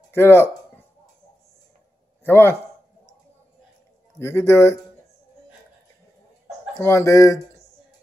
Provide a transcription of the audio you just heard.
Get up. Come on. You can do it. Come on, dude.